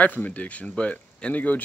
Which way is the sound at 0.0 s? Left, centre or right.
Left.